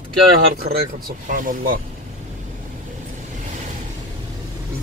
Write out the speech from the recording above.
Keihard geregend, subhanallah.